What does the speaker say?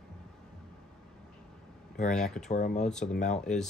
We're in equatorial mode, so the mount is